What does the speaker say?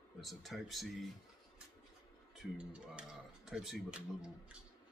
It's a Type C to Type C with a little